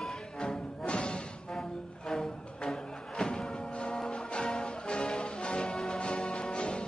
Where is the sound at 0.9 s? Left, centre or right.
Left.